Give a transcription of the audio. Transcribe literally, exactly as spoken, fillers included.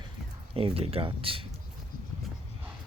এই যে গাছ।